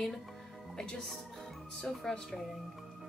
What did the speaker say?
It's so frustrating.